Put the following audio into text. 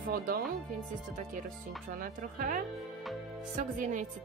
Wodą, więc jest to takie rozcieńczone trochę. Sok z jednej